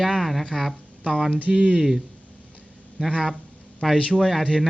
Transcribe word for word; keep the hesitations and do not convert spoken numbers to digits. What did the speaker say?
นะครับ ตอนที่ นะครับไปช่วยอาเทน